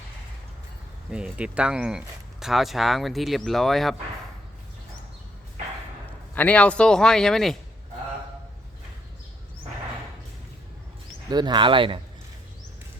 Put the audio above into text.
นี่ติดตั้งเท้าช้างเป็นที่เรียบร้อยครับ อันนี้เอาโซ่ห้อยใช่ไหมนี่ ครับ เดินหาอะไรเนี่ย